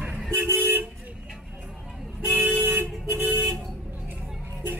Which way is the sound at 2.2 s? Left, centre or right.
Right.